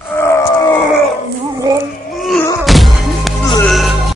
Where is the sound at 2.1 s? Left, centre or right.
Centre.